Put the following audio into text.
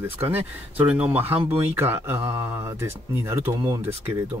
ですかね。それの半分以下になると思うんですけれど。